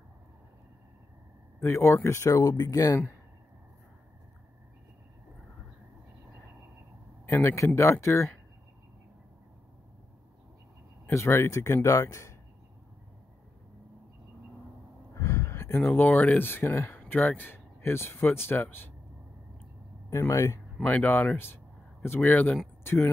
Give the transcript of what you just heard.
The orchestra will begin, and the conductor is ready to conduct. And the Lord is going to direct his footsteps in my daughters, because we are the two.